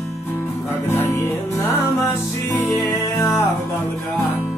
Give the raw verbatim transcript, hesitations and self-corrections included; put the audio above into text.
Когда не на машине, а в долгах.